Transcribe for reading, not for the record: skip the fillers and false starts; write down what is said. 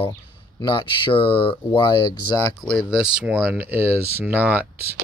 Not sure why exactly this one is not.